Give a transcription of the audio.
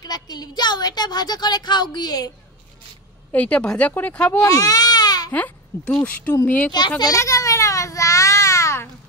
যাও এটা ভাজা করে খাও গিয়ে। এইটা ভাজা করে খাবো আমি? হ্যাঁ, দুষ্টু মেয়ে কোথাকার। মেরা মজা।